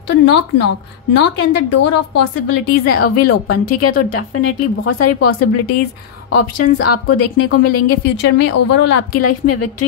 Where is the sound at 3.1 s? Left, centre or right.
Left.